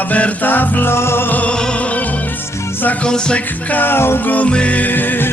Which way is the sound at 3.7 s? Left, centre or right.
Left.